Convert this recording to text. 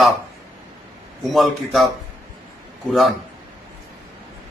উমাল কিতাব কুরআন।